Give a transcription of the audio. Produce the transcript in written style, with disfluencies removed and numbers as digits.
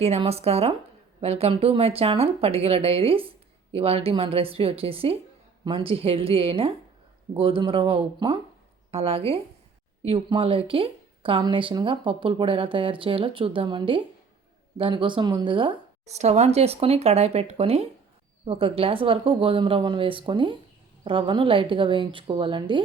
నమస్కారం. Welcome to my channel Padigala diaries. ఇవాళ మన రెసిపీ వచ్చేసి మంచి హెల్దీ అయిన గోధుమ రవ్వ ఉప్మా. అలాగే ఈ ఉప్మాలోకి కాంబినేషన్గా పప్పుల పొడి ఎలా తయారు చేయాలో చూద్దామండి. దానికోసం ముందుగా స్టవ్ ఆన్ చేసుకొని కడాయి పెట్టుకొని ఒక గ్లాస్ వరకు గోధుమ రవ్వను వేసుకొని రవ్వను లైట్గా వేయించుకోవాలండి.